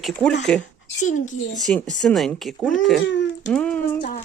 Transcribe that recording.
Такі кульки, Синенькие. Синенькі кульки. Да.